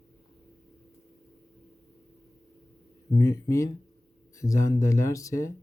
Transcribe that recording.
Mümin zendelerse.